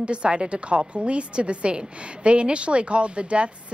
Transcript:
Decided to call police to the scene. They initially called the deaths.